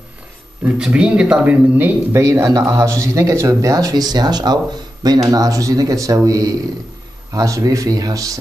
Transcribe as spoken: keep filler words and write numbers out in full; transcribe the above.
التبيين اللي طالبين مني بين ان A H أس اثنين كتساوي B H في C H، أو بين ان A H أس اثنين كتساوي H B في H C.